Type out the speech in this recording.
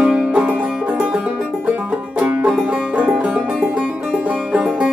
(no speech)